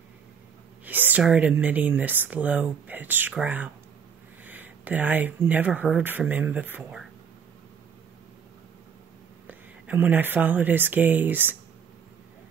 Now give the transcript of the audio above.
He started emitting this low-pitched growl that I've never heard from him before. And when I followed his gaze,